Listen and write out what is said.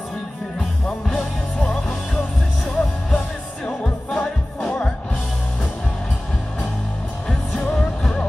We think, while millions swirl from coast to shore, love is still worth fighting for. 'Cause you're a girl.